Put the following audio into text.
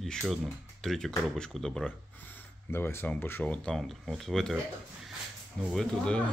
Еще одну, третью коробочку добра. Давай самую большую, вот там, вот в эту. Ну, в эту, да.